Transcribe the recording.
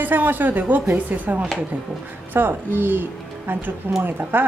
사용하셔도 되고 베이스에 사용하셔도 되고. 그래서 이 안쪽 구멍에다가